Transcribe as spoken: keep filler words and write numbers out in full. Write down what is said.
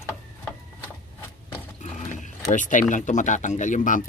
First time lang ito matatanggal yung bumper.